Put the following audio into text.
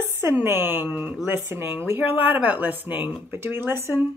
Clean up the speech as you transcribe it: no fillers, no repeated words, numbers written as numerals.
Listening, listening. We hear a lot about listening, but do we listen?